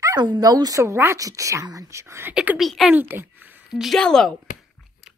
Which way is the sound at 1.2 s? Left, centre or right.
Right.